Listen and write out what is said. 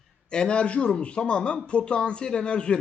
Enerji yorumumuz tamamen potansiyel enerji üzerine.